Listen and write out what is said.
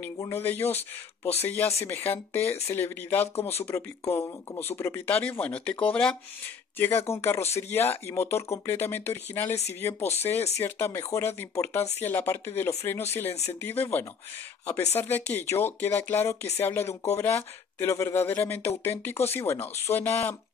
Ninguno de ellos poseía semejante celebridad como su propietario. Y bueno, este Cobra llega con carrocería y motor completamente originales, si bien posee ciertas mejoras de importancia en la parte de los frenos y el encendido. Y bueno, a pesar de aquello, queda claro que se habla de un Cobra de los verdaderamente auténticos y bueno, suena